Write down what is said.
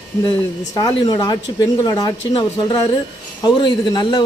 இந்த ஸ்டாலினோட ஆட்சி பெண்களோட ஆட்சின்னு அவர் சொல்கிறாரு. அவரும் இதுக்கு நல்ல.